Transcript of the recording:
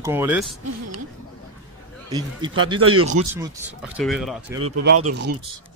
Congolees. Ik praat niet dat je roots moet achterwege laten. Je hebt een bepaalde roots.